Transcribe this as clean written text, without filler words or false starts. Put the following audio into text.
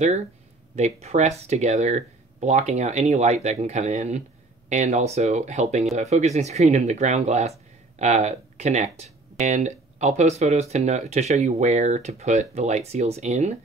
They press together, blocking out any light that can come in, and also helping the focusing screen and the ground glass connect. And I'll post photos to show you where to put the light seals in.